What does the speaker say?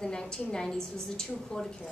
The 1990s was the too cool to care.